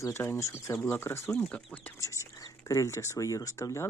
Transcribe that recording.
Звичайно, щоб це була красунька. Ось там щось крильця свої розставляла.